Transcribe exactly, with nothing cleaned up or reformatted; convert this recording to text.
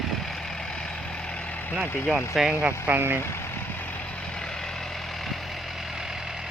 น่าจะย้อนแสงครับฟังนี้